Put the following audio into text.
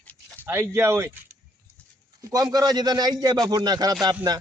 આઈ ગયા હોય. કોમ કરવા જતા ને આઈ ગયા બપોરના ખરા તાપના.